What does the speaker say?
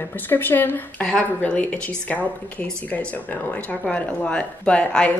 My prescription. I have a really itchy scalp, in case you guys don't know. I talk about it a lot, but I